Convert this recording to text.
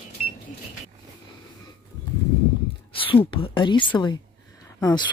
Суп рисовый.